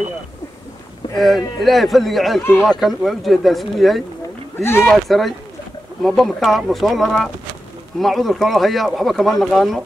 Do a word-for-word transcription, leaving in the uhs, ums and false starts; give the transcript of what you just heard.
Ilaahay fadliga ceelkii waa kan, waa ujeedaan siduu yahay. Biyihii waa jaray, ma bamkaa, ma soolaraa, ma cudur kaloo hayaa, waxba kama naqaano.